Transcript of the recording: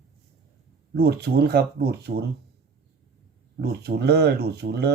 รูดศูนย์ครับรูดศูนย์ รูดศูนย์เลยรูดศูนย์เล